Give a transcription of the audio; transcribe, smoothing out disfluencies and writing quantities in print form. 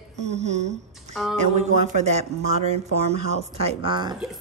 And we're going for that modern farmhouse type vibe. Yes.